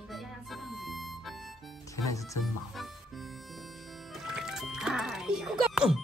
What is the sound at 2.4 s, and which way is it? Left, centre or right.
Harmonica, centre.